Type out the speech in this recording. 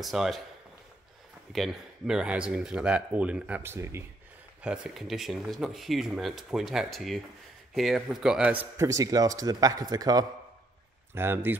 The side, again, mirror housing and everything like that, all in absolutely perfect condition. There's not a huge amount to point out to you here. We've got a privacy glass to the back of the car. These